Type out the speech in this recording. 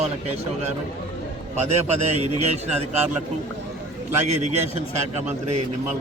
కేశవ్ గారు పదే పదే ఇరిగేషన్ అధికారులకు, అలాగే ఇరిగేషన్ శాఖ మంత్రి నిమ్మల.